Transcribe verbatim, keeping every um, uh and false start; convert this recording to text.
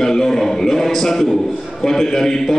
Lorong. Lorong satu, kuartet dari.